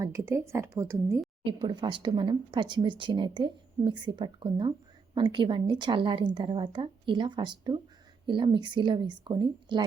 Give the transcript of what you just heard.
మగ్గితే సరిపోతుంది. ఇప్పుడు ఫస్ట్ మనం పచ్చిమిర్చిని అయితే మిక్సీ పట్టుకుందాం. మనకి ఇవన్నీ చల్లారిన తర్వాత ఇలా ఫస్ట్ ఇలా మిక్సీలో వేసుకొని.